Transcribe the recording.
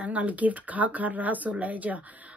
ང་ལ་གིཕ་ཊི་ག་ག་རག་སོང་ལབ་ཡ་ཅོ།